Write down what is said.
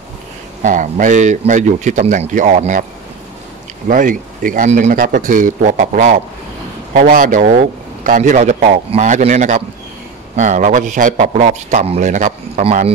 ไม่อยู่ที่ตำแหน่งที่ on นะครับ แล้วอีกอันหนึ่งนะครับก็คือตัวปรับรอบ เพราะว่าเดี๋ยวการที่เราจะปอกไม้ตัวนี้นะครับ เราก็จะใช้ปรับรอบต่ำเลยนะครับ ประมาณ